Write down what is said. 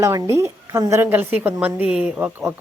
అండి. అందరం కలిసి కొంతమంది ఒక